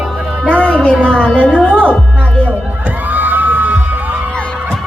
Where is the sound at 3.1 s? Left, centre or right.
Right.